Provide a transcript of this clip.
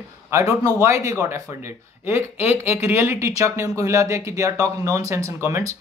I don't know why they got offended. एक reality check ने उनको हिला दिया कि they are talking nonsense in comments.